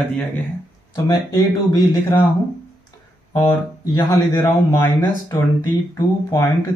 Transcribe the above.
दिया गया है। तो मैं A to B लिख रहा हूं और यहां लिख दे रहा हूं -22.